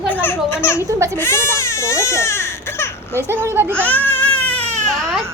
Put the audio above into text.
કરવાનું, રોવાનું નહીં. તું પછી બેસે બેટા, રોવે છે, બેસે થોડી વાર દીકરા. બસ.